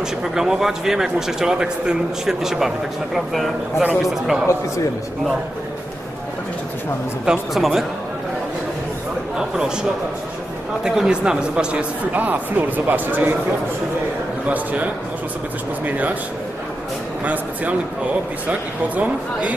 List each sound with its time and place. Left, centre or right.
0.2 s a man's voice: centre
7.2 s speech: centre
10.8 s speech: centre; by 13.4 s right
14.5 s speech: right
17.2 s speech: right